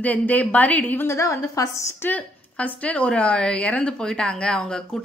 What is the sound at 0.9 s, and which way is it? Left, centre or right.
A woman's voice, left.